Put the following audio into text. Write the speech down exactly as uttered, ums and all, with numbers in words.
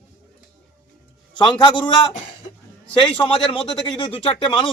সংখ্যাগুরুরা সেই সমাজের মধ্যে থেকে যদি দু চারটে মানুষ।